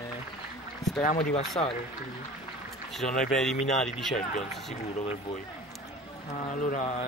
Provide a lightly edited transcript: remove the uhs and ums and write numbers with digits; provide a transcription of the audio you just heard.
Speriamo di passare. Ci sono i preliminari di Champions sicuro per voi. Allora.